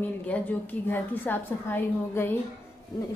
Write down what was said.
मिल गया, जो कि घर की साफ़ सफाई हो गई।